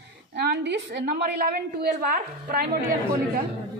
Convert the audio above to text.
And this number 11, 12 are primordial follicle.